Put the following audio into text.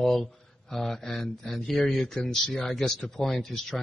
And here you can see, I guess the point is trying.